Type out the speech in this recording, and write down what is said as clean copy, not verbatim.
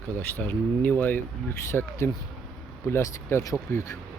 Arkadaşlar Niva'yı yükselttim. Bu lastikler çok büyük.